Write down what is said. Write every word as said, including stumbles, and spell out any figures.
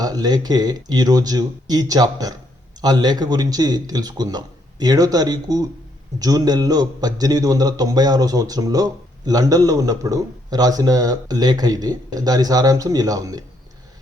లేఖే ఈరోజు ఈ చాప్టర్. ఆ లేఖ గురించి తెలుసుకుందాం. ఏడో తారీఖు జూన్ నెలలో పద్దెనిమిది వందల తొంభై ఆరో సంవత్సరంలో లండన్లో ఉన్నప్పుడు రాసిన లేఖ ఇది. దాని సారాంశం ఇలా ఉంది.